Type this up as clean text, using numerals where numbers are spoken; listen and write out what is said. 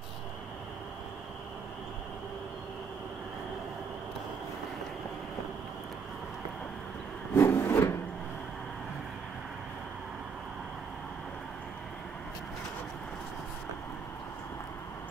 (no speech)